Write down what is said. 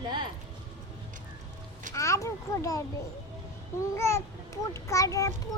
அது கூடாது. இங்க பூட் கடை.